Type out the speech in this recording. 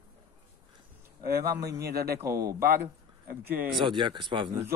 Mamy niedaleko bar, gdzie... Zodiak sławny.